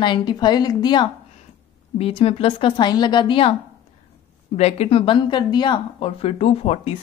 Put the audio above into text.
95 लिख दिया, बीच में प्लस का साइन लगा दिया, ब्रैकेट में बंद कर दिया और फिर 247।